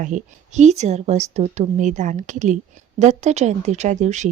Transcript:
आहे. ही जर वस्तू तुम्ही दान केली दत्त जयंतीच्या दिवशी.